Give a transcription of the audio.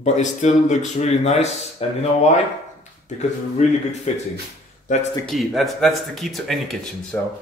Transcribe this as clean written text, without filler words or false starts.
But it still looks really nice, and you know why? Because of really good fitting. That's the key. That's the key to any kitchen. So.